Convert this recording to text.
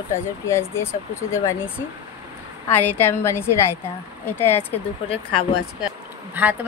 টাজর পেঁয়াজ দিয়ে সব কিছু দিয়ে বানিয়েছি। আর এটা আমি বানিয়েছি রায়তা। এটাই আজকে দুপুরে খাবো। আজকে ভাত।